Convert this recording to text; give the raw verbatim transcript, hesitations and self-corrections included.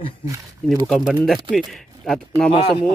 Ini bukan benda nih, nama semua.